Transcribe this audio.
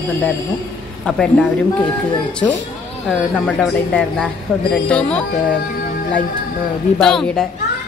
ഉണ്ടായിരുന്നു. അപ്പോൾ എല്ലാവരും കേക്ക് കഴിച്ചു. നമ്മളുടെ അവിടെ ഉണ്ടായിരുന്ന ഒന്ന് രണ്ട് മറ്റേ ലൈറ്റ് ദീപാവലിയുടെ.